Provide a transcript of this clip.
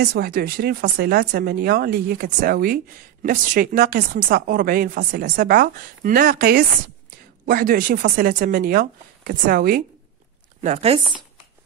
21.8 اللي هي كتساوي نفس الشيء ناقص 45.7 ناقص 21.8 كتساوي ناقص.